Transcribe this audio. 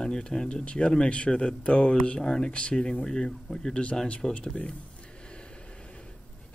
On your tangents. You got to make sure that those aren't exceeding what your design's supposed to be.